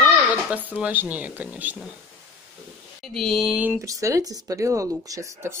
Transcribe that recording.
Вот посложнее, конечно. Представляете, спалила лук. Сейчас это